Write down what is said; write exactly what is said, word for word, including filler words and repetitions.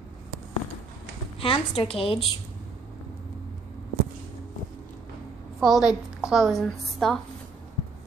Hamster cage. Folded clothes and stuff.